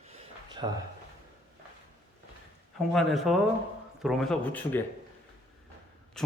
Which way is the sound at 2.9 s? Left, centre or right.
Centre.